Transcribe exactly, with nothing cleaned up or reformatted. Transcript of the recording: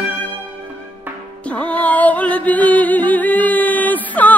Tolibi.